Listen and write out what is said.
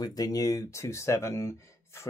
With the new 273.